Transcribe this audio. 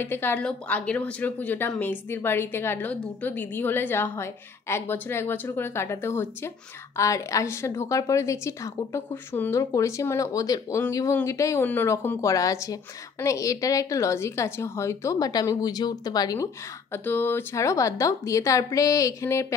বাড়িতে কাটলো, আগের বছরের পুজোটা মেজদির বাড়িতে কাটলো। দুটো দিদি হলে যা হয়, এক বছর এক বছর করে কাটাতে হচ্ছে। আর আসা ঢোকার পরে দেখছি ঠাকুরটা খুব সুন্দর করেছে, মানে ওদের অঙ্গি ভঙ্গিটাই অন্যরকম করা আছে, মানে এটার একটা লজিক আছে হয়তো, বাট আমি বুঝে উঠতে পারিনি। তো ছাড়ো, বাদ দাও। দিয়ে তারপরে এখানে।